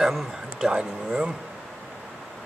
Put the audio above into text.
Dining room.